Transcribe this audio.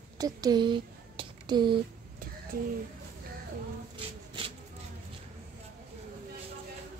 Tick tick tick tick tick tick.